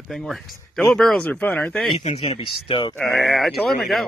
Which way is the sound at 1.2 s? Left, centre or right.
Centre.